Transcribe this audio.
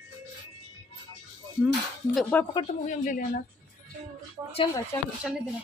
पकड़ तो मूवी हम ले लेना। चल रहा, चल चलने देना।